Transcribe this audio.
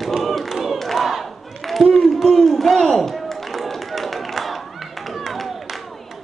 Portugal!